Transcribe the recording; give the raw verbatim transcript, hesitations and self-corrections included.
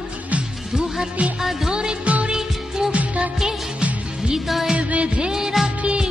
দুহাতে আদর করি মুখটাকে, হৃদয়ে বেঁধে রাখি।